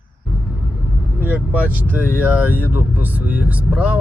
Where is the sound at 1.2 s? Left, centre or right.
Centre.